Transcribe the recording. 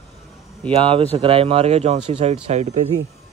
यहाँ पे स्क्रैच मार के जौन सी साइड साइड पे थी।